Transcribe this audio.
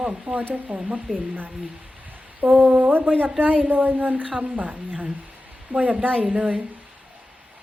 ของพ่อเจ้าของมาเป็นบาดนี้ โอ้ย บ่อยากได้เลยเงินคำบาดนี้ค่ะ บ่อยากได้เลย